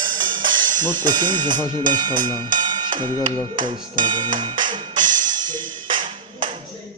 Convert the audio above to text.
Molto semplice, facile da installare, scaricate dal Play Store ovviamente.